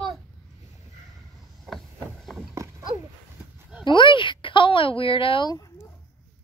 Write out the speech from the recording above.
Where are you going, weirdo?